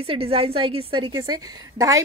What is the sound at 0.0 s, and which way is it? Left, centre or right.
A woman's voice, right.